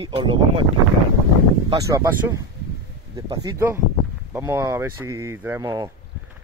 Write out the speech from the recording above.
Os lo vamos a explicar paso a paso, despacito. Vamos a ver si traemos.